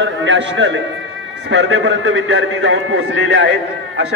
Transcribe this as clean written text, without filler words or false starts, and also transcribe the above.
National स्पर्धेपर्यंत विद्यार्थी जाऊन पोहोचलेले आहेत. अशा.